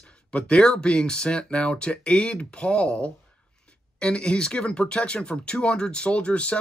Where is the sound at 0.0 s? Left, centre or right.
Left.